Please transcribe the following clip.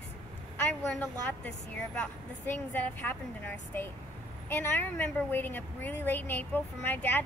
I've learned a lot this year about the things that have happened in our state. And I remember waiting up really late in April for my dad.